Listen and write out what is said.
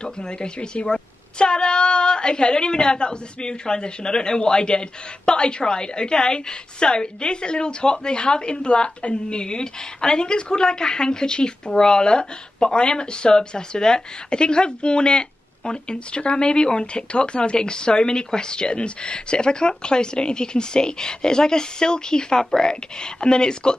Talking they go 3, 2, 1. Ta-da! Okay, I don't even know if that was a smooth transition. I don't know what I did, but I tried, okay? So this little top they have in black and nude, and I think it's called like a handkerchief bralette, but I am so obsessed with it. I think I've worn it on Instagram maybe, or on TikTok, and I was getting so many questions. So if I come up close, I don't know if you can see, it's like a silky fabric, and then it's got